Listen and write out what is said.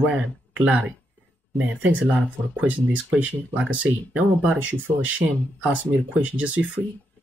Ryan Gladdy. Man, thanks a lot for the question. This question, like I say, nobody should feel ashamed asking me the question. Just be free.